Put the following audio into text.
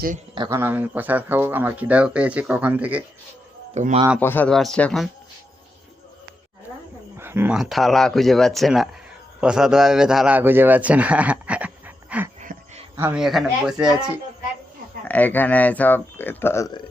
এখন আমি প্রসাদ খাবো, আমার খিদাও পেয়েছে কখন থেকে। তো মা প্রসাদ বাড়ছে এখন। মা থালা খুঁজে পাচ্ছে না, প্রসাদ বাড়বে থালা খুঁজে পাচ্ছে না। আমি এখানে বসে আছি, এখানে সব।